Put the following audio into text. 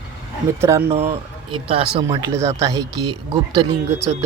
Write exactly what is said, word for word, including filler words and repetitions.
मित्रांनो, इथं असं म्हटलं जात आहे की गुप्तलिंगचं.